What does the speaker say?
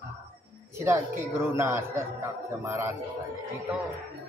Sida ki geruna sida ka semaran tu tadi ditu.